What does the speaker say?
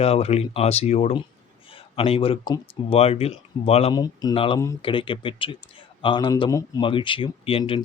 அவர்களின் ஆசியோடும் அனைவருக்கும் வாழ்வில் வளமும் நலமும் கிடைக்கப்பெற்று ஆனந்தமும் மகிழ்ச்சியும் என்றென்றும்.